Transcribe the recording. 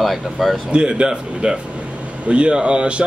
I like the first one. Yeah, definitely, definitely. But yeah, shout